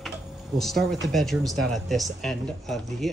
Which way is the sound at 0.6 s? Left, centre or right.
Centre.